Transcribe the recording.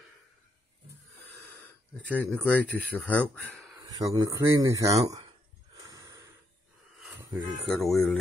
It ain't the greatest of helps, so I'm going to clean this out because it's got oil.